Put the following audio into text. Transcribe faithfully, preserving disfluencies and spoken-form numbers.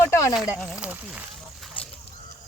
ഓട്ടമാണ് അവിടെ.